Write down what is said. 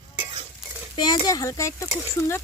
পেঁয়াজের হালকা একটা খুব সুন্দর।